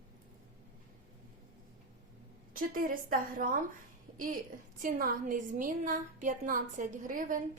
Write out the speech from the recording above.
400 грам і ціна незмінна 15 гривень.